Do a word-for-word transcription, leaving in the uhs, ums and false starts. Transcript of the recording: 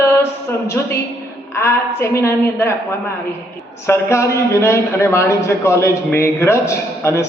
સમજૂતી આ સેમિનારની અંદર આપવામાં આવી હતી. સરકારી વિનયન અને વાણિજ્ય કોલેજ મેઘરજ અને.